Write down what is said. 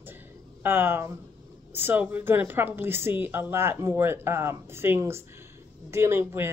So we're going to probably see a lot more things dealing with.